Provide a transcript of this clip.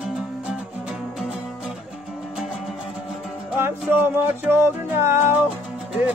I'm so much older now.